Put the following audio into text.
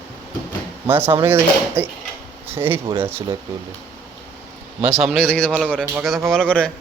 মা সামনে গিয়ে দেখি, এই এই পড়ে যাচ্ছিলো একটু হলে। মা সামনে গিয়ে দেখি তো ভালো করে, মাকে দেখো ভালো করে।